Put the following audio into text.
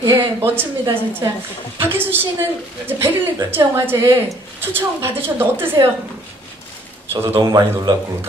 예, 멋집니다, 진짜. 박해수 씨는 이제 베를린 국제영화제 초청 받으셨는데 어떠세요? 저도 너무 많이 놀랐고.